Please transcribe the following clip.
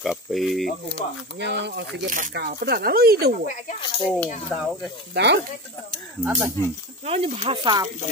Kopi. Nya oh sigi pakar. Peda lalu hidup. Oh, dau deh. Dau. Nya bahasa.